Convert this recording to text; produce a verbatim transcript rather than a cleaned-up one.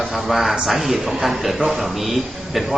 ครับว่าสาเหตุของการเกิดโรคเหล่านี้เป็นเพราะ